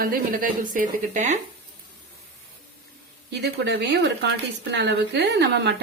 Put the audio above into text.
வந்து மிளகாய் தூள் சேர்த்துக்கிட்டேன். இது கூடவே ஒரு 1/4 டீஸ்பூன் அளவுக்கு நம்ம மட்டன்.